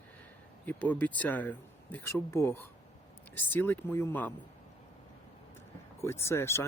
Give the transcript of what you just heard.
І пообіцяю, якщо Бог зцілить мою маму, хоч це шанс.